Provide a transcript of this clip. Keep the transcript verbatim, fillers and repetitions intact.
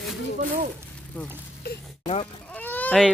ดีก็ลูก เนาะ ไอ้